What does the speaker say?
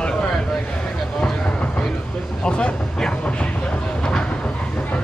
All set? Yeah.